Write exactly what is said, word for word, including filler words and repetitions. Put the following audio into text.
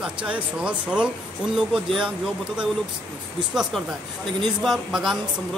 अच्छा है, सहज सरल, उन लोगों को जो जो बताता है वो लोग विश्वास करता है। लेकिन इस बार बागान।